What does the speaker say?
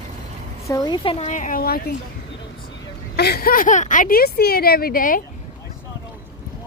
So Leaf and I are walking. I do see it every day.